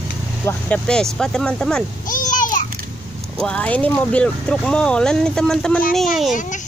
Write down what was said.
Wah, ada Vespa teman-teman. Iya ya. Wah, ini mobil truk molen nih teman-teman nih.